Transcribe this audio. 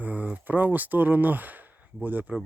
Праву сторону буде.